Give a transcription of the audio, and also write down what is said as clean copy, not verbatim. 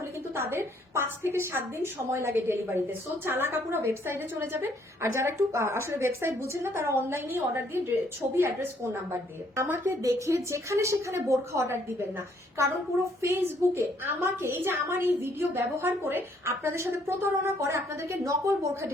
কিন্তু তাদের 5 থেকে 7 দিন সময় লাগে ডেলিভারিতে। সো চালাক আপুরা ওয়েবসাইটে চলে যাবেন, আর যারা একটু আসলে ওয়েবসাইট বুঝেন না তারা অনলাইনেই অর্ডার দিয়ে ছবি, address, phone number দিয়ে। আমাকে দেখে যেখানে সেখানে বোরখা অর্ডার দিবেন না, কারণ পুরো ফেসবুকে আমাকে এই যে আমার এই ভিডিও ব্যবহার করে আপনাদের সাথে প্রতারণা করে আপনাদেরকে নকল বোরখা।